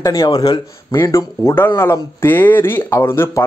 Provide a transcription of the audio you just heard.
ஆண்டனி அவர்கள் மீண்டும் உடல் நலம் தேறி அவர் வந்து